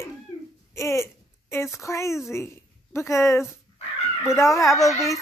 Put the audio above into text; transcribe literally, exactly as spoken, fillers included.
It is crazy because we don't have a V.